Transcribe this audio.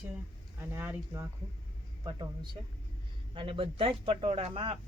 છે અને આ રીતનું આખું પટોળું છે અને બધા જ પટોળામાં.